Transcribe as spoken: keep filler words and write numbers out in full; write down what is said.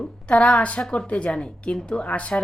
তারা আশা করতে জানে, কিন্তু আশার।